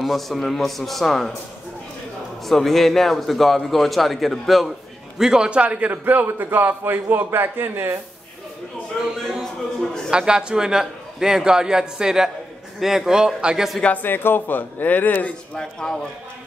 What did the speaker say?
Muslim and Muslim son. So we here now with the guard. We gonna try to get a bill. We gonna try to get a bill with the guard before he walk back in there. I got you in the damn guard. You have to say that. Damn, oh, I guess we got Sankofa. There it is. Black power.